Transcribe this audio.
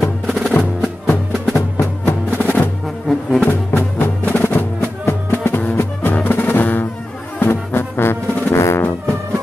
(no speech)